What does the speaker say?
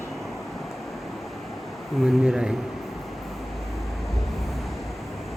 मंदिर आहे.